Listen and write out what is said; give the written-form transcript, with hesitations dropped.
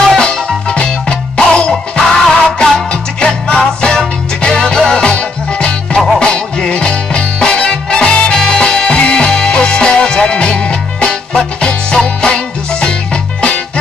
Oh, I've got to get myself together. Oh, yeah. People stares at me, but it's so plain to see.